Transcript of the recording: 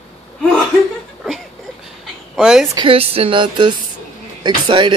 Why is Kirsten not this excited?